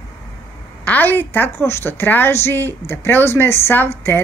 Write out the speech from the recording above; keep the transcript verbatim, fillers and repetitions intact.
Ali tako što traži da preuzme sav teret.